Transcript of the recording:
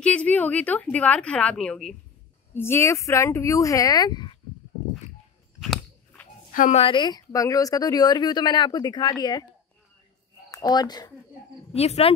Leakage भी होगी तो दीवार ख़राब नहीं होगी। ये फ्रंट व्यू है हमारे बंगलोज का, तो रियर व्यू तो मैंने आपको दिखा दिया है और ये फ्रंट।